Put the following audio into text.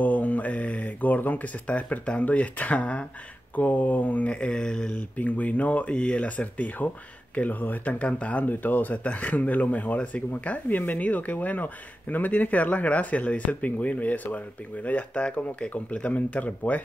Gordon, que se está despertando y está con el pingüino y el acertijo, que los dos están cantando y todo, o sea, están de lo mejor, así como que, ay, bienvenido, qué bueno, no me tienes que dar las gracias, le dice el pingüino y eso. Bueno, el pingüino ya está como que completamente repuesto.